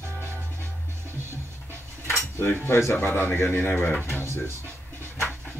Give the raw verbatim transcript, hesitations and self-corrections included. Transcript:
So you place that back down again, you know where everything else is.